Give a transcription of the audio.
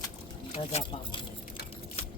Dadapa mo.